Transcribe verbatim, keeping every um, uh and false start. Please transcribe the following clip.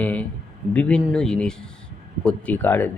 বিভিন্ন জিনিস পত্রিকার।